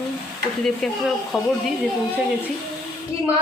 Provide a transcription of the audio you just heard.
প্রতিদেবকে একটা খবর দিই যে পৌঁছে গেছি।